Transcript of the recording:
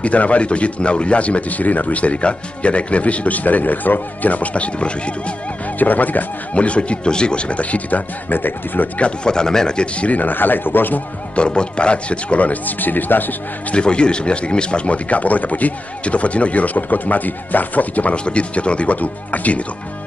Ήταν να βάλει το Κιτ να ουρλιάζει με τη σιρήνα του ιστερικά για να εκνευρίσει το σιδερένιο εχθρό και να αποσπάσει την προσοχή του. Και πραγματικά, μόλις ο Κιτ το ζύγωσε με ταχύτητα, με τα εκτυφλωτικά του φώτα αναμένα και τη σιρήνα να χαλάει τον κόσμο, το ρομπότ παράτησε τις κολόνες της υψηλής τάσης, στριφογύρισε μια στιγμή σπασμωδικά από εδώ και από εκεί και το φωτεινό γυροσκοπικό του μάτι καρφώθηκε πάνω στο Κιτ και τον οδηγό του ακίνητο.